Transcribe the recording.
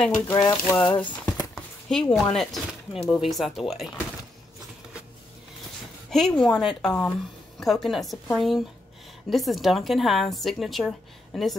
Thing we grabbed was, he wanted, let me move these out the way. He wanted Coconut Supreme. This is Duncan Hines signature, and this